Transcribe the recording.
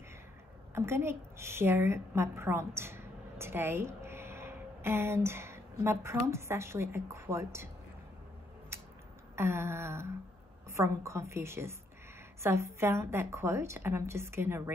I'm gonna share my prompt today, and my prompt is actually a quote from Confucius. So I found that quote and I'm just gonna read.